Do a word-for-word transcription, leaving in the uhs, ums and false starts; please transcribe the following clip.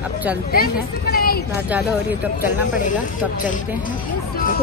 अब चलते हैं, रात ज़्यादा हो रही है तो अब चलना पड़ेगा, तो अब चलते हैं।